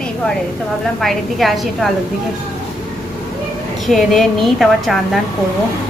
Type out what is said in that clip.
এই ঘরে তো ভাবলাম বাইরের দিকে আসি, একটু আলোর দিকে খেয়ে দিয়ে নিই, তারপর চান দান করবো।